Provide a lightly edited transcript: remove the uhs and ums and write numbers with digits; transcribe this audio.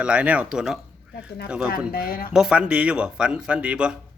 หลายแนวตัวเนาะ จักสินับ แต่ว่าเพิ่น จานใดเนาะ บ่ฝันดีอยู่บ่ฝันดีบ่